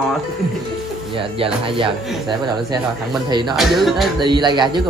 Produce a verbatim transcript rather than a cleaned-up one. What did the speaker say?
Giờ, giờ là hai giờ sẽ bắt đầu lên xe thôi. Thằng Minh thì nó ở dưới, nó đi lai ra trước.